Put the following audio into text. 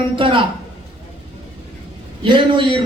ನಂತರ ಏನು ಈ.